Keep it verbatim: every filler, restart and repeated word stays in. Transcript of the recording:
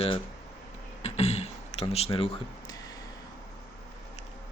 Taneczne ruchy.